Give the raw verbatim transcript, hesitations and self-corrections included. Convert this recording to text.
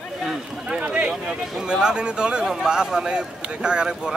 मेला दिन दौड़े माছ आने देखा करे।